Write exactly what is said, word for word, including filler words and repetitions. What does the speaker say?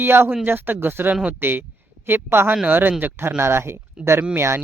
याहून जास्त घसरण होते हे पाहणं रंजक ठरणार आहे. दरम्यान.